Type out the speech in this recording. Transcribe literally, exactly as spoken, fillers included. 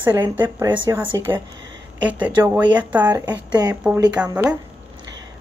Excelentes precios, así que este, yo voy a estar este, publicándole.